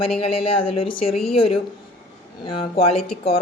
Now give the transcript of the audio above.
കമ്പനികളിൽ അതിലൊരു ചെറിയൊരു ക്വാളിറ്റി.